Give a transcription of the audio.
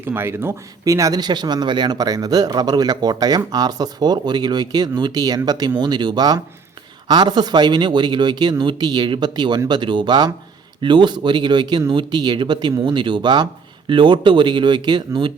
ആയിരുന്നു. പിന്നെ അതിനുശേഷം വന്ന വിലയാണ് പറയുന്നത്. റബ്ബർ വില കോട്ടയം RSS 4 ഒരു കിലോയ്ക്ക് 183 രൂപ. RSS 5-ന് ഒരു കിലോയ്ക്ക് 179 രൂപ. ലൂസ് ഒരു കിലോയ്ക്ക് 173 രൂപ. ലോട്ട് ഒരു കിലോയ്ക്ക്.